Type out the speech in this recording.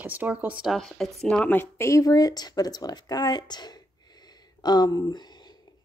Historical stuff. It's not my favorite, but it's what I've got.